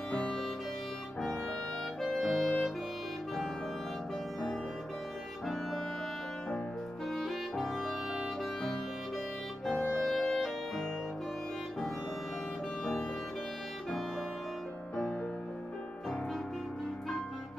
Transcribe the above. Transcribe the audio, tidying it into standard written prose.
(no speech)